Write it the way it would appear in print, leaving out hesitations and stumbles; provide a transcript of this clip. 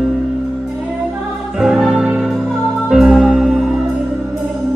And I tell you all about it.